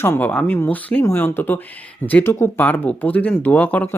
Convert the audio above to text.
সম্ভব আমি মুসলিম হয়ে অন্তত যেটুকু পারবো প্রতিদিন দোয়া করা তো।